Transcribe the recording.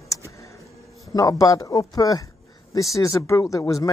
Not a bad upper. This is a boot that was